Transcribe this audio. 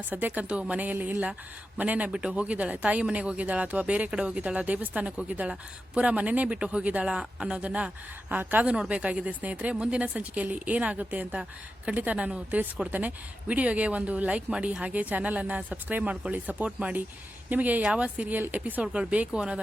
ಸದ್ಯಕ್ಕಂತೂ ಮನೆಯಲ್ಲಿ ಇಲ್ಲ, ಮನೆಯನ್ನ ಬಿಟ್ಟು ಹೋಗಿದ್ದಾಳೆ. ತಾಯಿ ಮನೆಗೆ ಹೋಗಿದ್ದಾಳ ಅಥವಾ ಬೇರೆ ಕಡೆ ಹೋಗಿದ್ದಾಳ, ದೇವಸ್ಥಾನಕ್ಕೆ ಹೋಗಿದ್ದಾಳ, ಪೂರಾ ಮನೆಯೇ ಬಿಟ್ಟು ಹೋಗಿದ್ದಾಳ ಅನ್ನೋದನ್ನ ಕಾದು ನೋಡಬೇಕಾಗಿದೆ ಸ್ನೇಹಿತರೆ. ಮುಂದಿನ ಸಂಚಿಕೆಯಲ್ಲಿ ಏನಾಗುತ್ತೆ ಅಂತ ಖಂಡಿತ ನಾನು ತಿಳಿಸ್ಕೊಡ್ತೇನೆ. ವಿಡಿಯೋಗೆ ಒಂದು ಲೈಕ್ ಮಾಡಿ, ಹಾಗೆ ಚಾನಲನ್ನು ಸಬ್ಸ್ಕ್ರೈಬ್ ಮಾಡ್ಕೊಳ್ಳಿ, ಸಪೋರ್ಟ್ ಮಾಡಿ. ನಿಮಗೆ ಯಾವ ಸೀರಿಯಲ್ ಎಪಿಸೋಡ್ಗಳು ಬೇಕು ಅನ್ನೋದನ್ನು.